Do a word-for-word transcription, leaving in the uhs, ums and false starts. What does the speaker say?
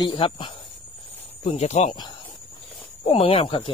ครับ เพิ่งจะท้อง โอ้มางามครับ